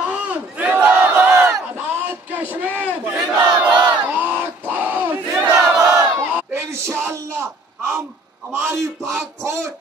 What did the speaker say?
जिंदाबाद, आजाद कश्मीर जिंदाबाद, पाक फौज जिंदाबाद। इंशाअल्लाह हम हमारी पाक फौज।